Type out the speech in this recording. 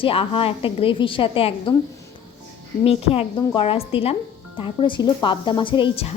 আহা, একটা গ্রেভির সাথে একদম মেখে একদম গড়াস দিলাম। তারপরে ছিল পাবদা মাছের এই ঝাল।